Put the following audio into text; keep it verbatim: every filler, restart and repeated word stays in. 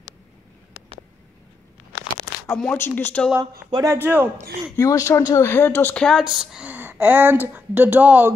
I'm watching you, Stella. What'd I do? You was trying to hit those cats and the dog.